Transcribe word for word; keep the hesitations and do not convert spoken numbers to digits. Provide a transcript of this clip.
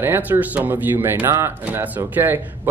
Answer. Some of you may not, and that's okay. But